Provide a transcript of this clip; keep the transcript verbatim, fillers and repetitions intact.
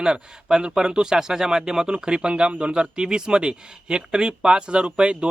येणार. पण परंतु शासनाच्या माध्यमातून खरीप हंगाम दोन हजार तेवीसमध्ये हेक्टरी पाच हजार रुपये दोन.